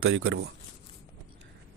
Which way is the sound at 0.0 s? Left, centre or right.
Right.